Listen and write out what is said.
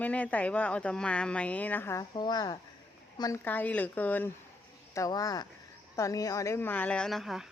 ไม่แน่ใจว่าออจะมาไหมนะคะ เพราะว่า มันไกลเหลือเกิน แต่ว่าตอนนี้ออได้มาแล้วนะคะ